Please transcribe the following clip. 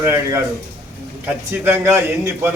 నాయుడు గారు ఖచ్చితంగా ఎన్ని పనులు.